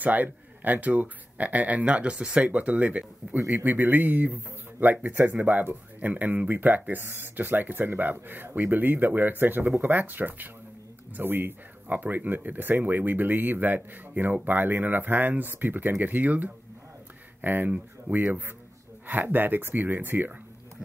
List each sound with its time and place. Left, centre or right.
0.0 s speech: right
3.3 s speech: right